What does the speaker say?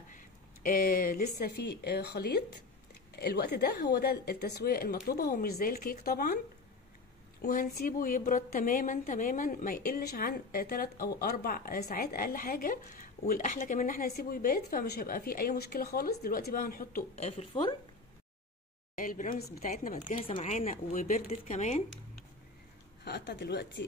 لسه في خليط. الوقت ده هو ده التسوية المطلوبة، هو مش زي الكيك طبعا. وهنسيبه يبرد تماما تماما، ما يقلش عن 3 أو 4 ساعات أقل حاجة. والاحلى كمان ان إحنا نسيبه يبات، فمش هيبقى فيه اي مشكلة خالص. دلوقتي بقى هنحطه في الفرن. البراونيز بتاعتنا بقت جاهزة معانا وبردت كمان. هقطع دلوقتي.